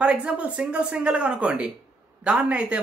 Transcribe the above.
For example single సింగిల్గా అనుకోండి, దాన్ని అయితే